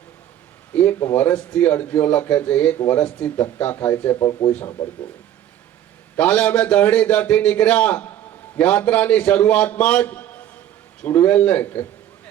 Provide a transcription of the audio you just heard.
એક વર્ષથી અરજીઓ લખે છે, એક વર્ષથી ધક્કા ખાય છે, પણ કોઈ સાંભળતું નહીં. કાલે અમે ધરણીધરથી નીકળ્યા. યાત્રાની શરૂઆતમાં જ છુડવેલ ને.